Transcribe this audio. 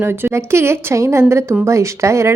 ಲಕ್ಕಿಗೆ chain ಅಂದರೆ ತುಂಬ ಇಷ್ಟ.